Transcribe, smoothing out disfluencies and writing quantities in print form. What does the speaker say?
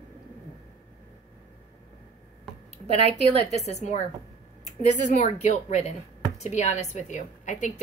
But I feel that this is more guilt-ridden, to be honest with you. I think